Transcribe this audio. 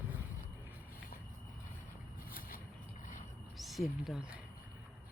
Всім дали.